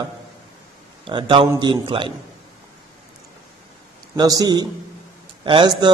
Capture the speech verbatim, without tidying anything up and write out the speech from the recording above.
uh, down the incline. Now see, as the